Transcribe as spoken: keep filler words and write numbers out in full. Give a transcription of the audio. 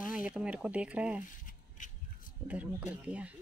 हाँ, ये तो मेरे को देख रहा है, उधर मुँह कर दिया।